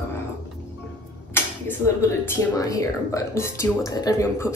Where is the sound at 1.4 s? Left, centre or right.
Centre.